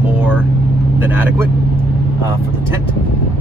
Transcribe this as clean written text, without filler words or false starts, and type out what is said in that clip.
More than adequate for the tent.